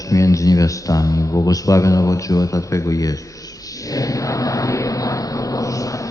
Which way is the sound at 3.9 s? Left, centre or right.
Left.